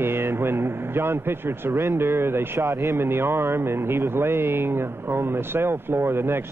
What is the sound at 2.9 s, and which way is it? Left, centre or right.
Speech, right.